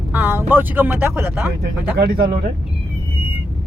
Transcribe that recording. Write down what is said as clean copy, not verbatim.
हा, भाऊची गंमत दाखवला आता. गाडी चालव रे.